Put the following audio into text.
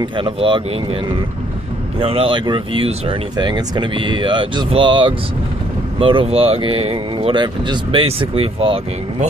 Kind of vlogging, and you know, not like reviews or anything. It's gonna be just vlogs, motovlogging, whatever, just basically vlogging.